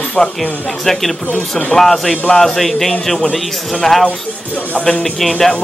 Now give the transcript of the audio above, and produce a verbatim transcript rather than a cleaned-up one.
Fucking executive producing Blase Blase Danger when the East is in the house. I've been in the game that long.